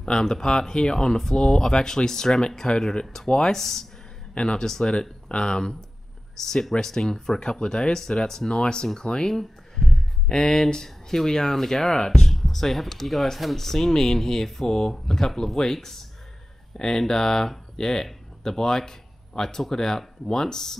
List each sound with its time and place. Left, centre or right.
0.0 s speech: centre
3.5 s speech: centre
4.3 s speech: left
4.6 s speech: centre
5.3 s speech: left